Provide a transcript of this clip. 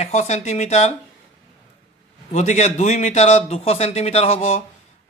100 centimetre, গতিকে 2 মিটাৰত 200 centimetre হ'ব।